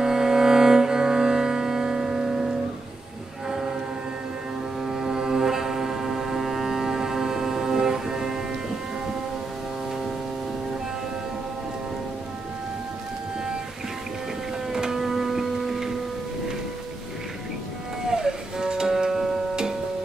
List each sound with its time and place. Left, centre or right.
0.0 s cello: centre
3.4 s train: centre
4.8 s foghorn: centre
14.7 s music: centre
18.0 s music: right